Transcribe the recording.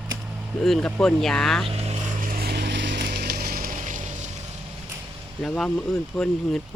มื้ออื่นก็พ่นยา แล้วว่ามื้ออื่นพ่นหืด